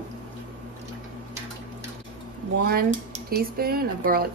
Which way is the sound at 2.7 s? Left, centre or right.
Right.